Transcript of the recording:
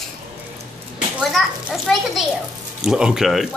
Well, not, let's make a deal. Okay.